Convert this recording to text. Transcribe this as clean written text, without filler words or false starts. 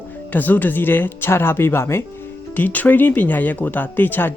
တစုတစည်းတည်းချထားပေးပါမယ်ဒီ trading ပညာရပ်ကိုသာသေချာ။